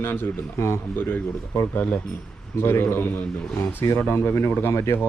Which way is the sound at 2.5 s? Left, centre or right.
Left.